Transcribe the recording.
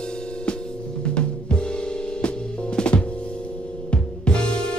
(no speech)